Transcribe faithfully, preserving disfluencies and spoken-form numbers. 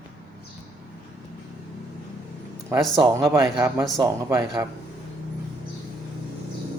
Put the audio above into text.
มัดสองเข้าไปครับ มัดสองเข้าไปครับ